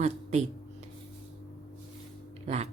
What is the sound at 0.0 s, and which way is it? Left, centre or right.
Speech, right.